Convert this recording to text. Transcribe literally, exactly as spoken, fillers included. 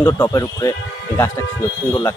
সুন্দর টপের উপরে গাছটা কি সুন্দর সুন্দর লাগছে।